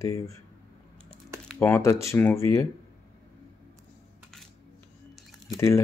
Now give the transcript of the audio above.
देव। बहुत अच्छी मूवी है। दिल।